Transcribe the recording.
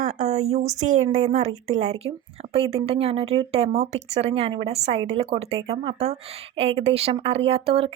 Use ചെയ്യേണ്ടതെന്ന് അറിയത്തില്ലായിരിക്കും. അപ്പോൾ ഇതിന്റെ ഞാനൊരു ഡെമോ പിക്ചർ ഞാനിവിടെ സൈഡിൽ കൊടുത്തേക്കാം. അപ്പോൾ ഏകദേശം അറിയാത്തവർക്ക്.